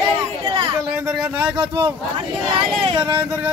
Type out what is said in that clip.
ఈటల రాజేందర్ గారి నాయకత్వం, ఈటల రాజేందర్ గారి.